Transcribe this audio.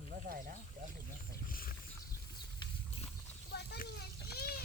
มาใส่นะจะเอาหุ่นมาใส่ บัวต้นนี้ไงสิ